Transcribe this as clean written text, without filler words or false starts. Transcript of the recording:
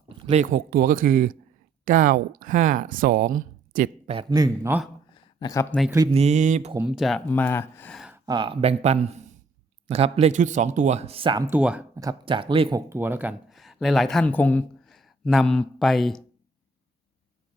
เลข 6 ตัวก็คือ 952781 เนาะนะครับในคลิปนี้ผมจะมา แบ่งปัน นะครับเลขชุด 2 ตัว 3 ตัวนะครับจากเลข 6 ตัวแล้วกัน หลาย ๆ ท่านคง นำไป